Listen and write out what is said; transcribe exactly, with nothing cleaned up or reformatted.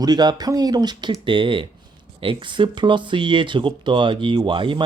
우리가 평행이동 시킬 때 x 플러스 이의 제곱 더하기 y.